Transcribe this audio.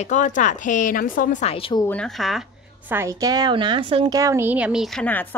ก็จะเทน้ำส้มสายชูนะคะ ใส่แก้วนะ ซึ่งแก้วนี้เนี่ยมีขนาด